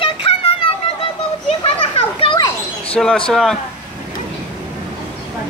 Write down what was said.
看到那个公鸡爬得好高哎！是了是了。